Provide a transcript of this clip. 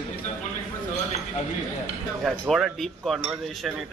Yes, what a deep conversation it.